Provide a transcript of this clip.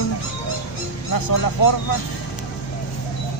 Una sola forma.